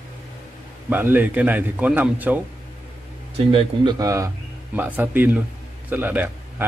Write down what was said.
Bản lề cây này thì có 5 chấu. Trên đây cũng được mạ satin luôn, rất là đẹp.